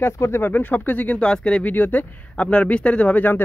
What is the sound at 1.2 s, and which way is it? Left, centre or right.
Speech, centre.